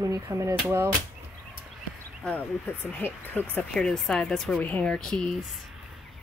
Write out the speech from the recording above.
When you come in as well. We put some hooks up here to the side. That's where we hang our keys.